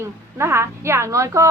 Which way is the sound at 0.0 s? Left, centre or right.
Right.